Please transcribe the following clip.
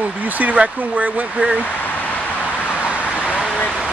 Do you see the raccoon where it went, Perry?